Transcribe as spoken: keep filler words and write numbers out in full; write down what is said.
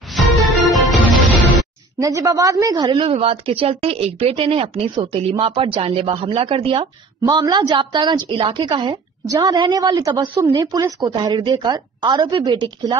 नजीबाबाद में घरेलू विवाद के चलते एक बेटे ने अपनी सौतेली मां पर जानलेवा हमला कर दिया। मामला जाब्तागंज इलाके का है, जहां रहने वाली तबस्सुम ने पुलिस को तहरीर देकर आरोपी बेटे के खिलाफ।